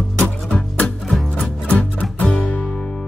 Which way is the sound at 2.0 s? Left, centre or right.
Left.